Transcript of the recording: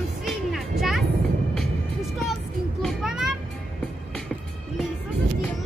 Svim na čas, u školskim klupama. Mi smo se.